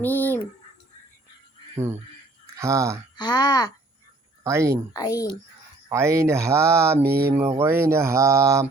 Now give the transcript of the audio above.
মিম। হা। হা। আইন। আইন। আইন হা মিম গইন হা।